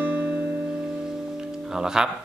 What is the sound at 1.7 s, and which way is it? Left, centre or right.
Music, centre.